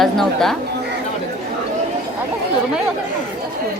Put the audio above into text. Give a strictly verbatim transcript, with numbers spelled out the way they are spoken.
नव्हता. अगं, सुरमई वगैरे नाही.